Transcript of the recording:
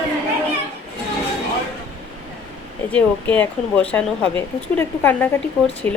এই যে ওকে এখন বসানো হবে। পুচকুর একটু কান্নাকাটি করছিল।